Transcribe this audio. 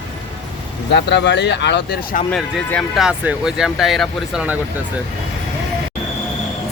যাত্রাবাড়ি আড়তের সামনের যে জ্যামটা আছে ওই জ্যামটা এরা পরিচালনা করতেছে।